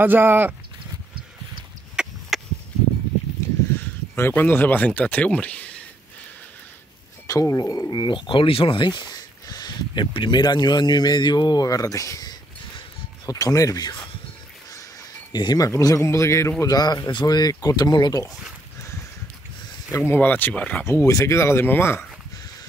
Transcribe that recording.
Ya. No sé cuándo se va a sentar este hombre. Todos los colis son así. El primer año, año y medio, agárrate. Son estos nervios. Y encima cruce con bodeguero, pues ya eso es corte molotov. Mira cómo va la chivarra. Ese queda la de mamá.